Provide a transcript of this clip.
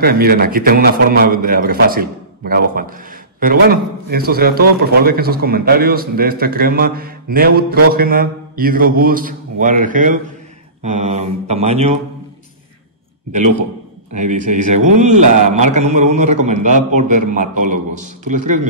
Miren, aquí tengo una forma de abre fácil. Bravo, Juan. Pero bueno, esto será todo. Por favor, dejen sus comentarios de esta crema Neutrogena Hydro Boost Water Gel, tamaño de lujo. Ahí dice, y según la marca número 1 recomendada por dermatólogos. ¿Tú les crees?